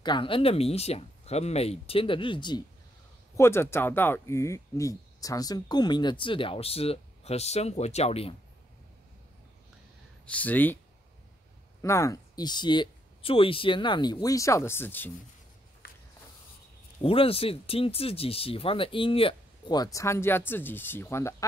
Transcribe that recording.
感恩的冥想和每天的日记，或者找到与你产生共鸣的治疗师和生活教练。11，做一些让你微笑的事情，无论是听自己喜欢的音乐，或参加自己喜欢的爱。